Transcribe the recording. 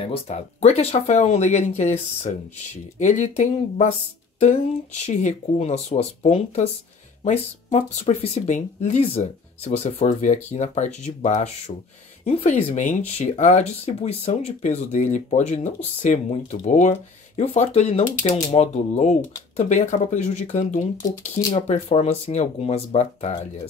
Gostado. Greatest Raphael é um layer interessante. Ele tem bastante recuo nas suas pontas, mas uma superfície bem lisa, se você for ver aqui na parte de baixo. Infelizmente, a distribuição de peso dele pode não ser muito boa, e o fato dele não ter um modo low também acaba prejudicando um pouquinho a performance em algumas batalhas.